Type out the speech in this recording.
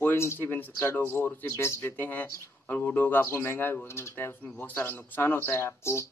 कोई सी भी नस्ल का डॉग हो और उसे बेच देते हैं और वो डॉग आपको महंगा भी बहुत मिलता है, उसमें बहुत सारा नुकसान होता है आपको।